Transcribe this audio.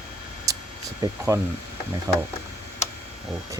สเปคคอนไม่เข้า โอเค